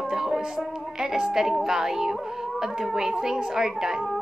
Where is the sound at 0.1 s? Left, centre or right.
Centre.